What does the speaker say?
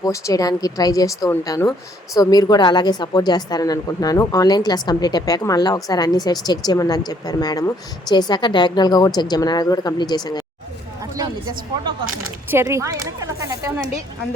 Post చేయడానికి try చేస్తూ ఉంటాను. సో మీరు కూడా అలాగే సపోర్ట్ చేస్తారని అనుకుంటున్నాను. Online class complete అయిపోయాక మళ్ళీ ఒకసారి అన్ని సెట్స్ చెక్ చేయమని అని చెప్పారు మేడము. చేశాక డయాగ్నల్గా కూడా చెక్ చేయమన్నారు, అది కూడా కంప్లీట్ చేశాను. అట్లే ఉంది, జస్ట్ ఫోటో కోసం. చెర్రీ. వెనక్కి వెళ్ళకండి, అట్టే ఉండండి.